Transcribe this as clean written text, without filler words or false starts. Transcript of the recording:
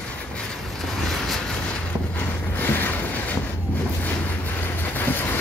(no speech)